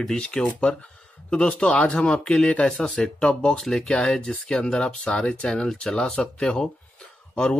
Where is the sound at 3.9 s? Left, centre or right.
Centre.